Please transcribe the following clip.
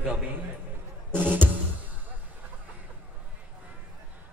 Kami.